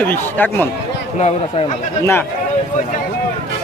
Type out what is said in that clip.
20 এক মন। না, ওরা চাই না। না।